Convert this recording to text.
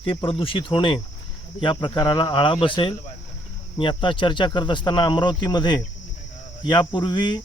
ते प्रदूषित होणे या प्रकाराला आळा बसेल. मी आत्ता चर्चा करत असताना अमरावतीमध्ये यापूर्वी.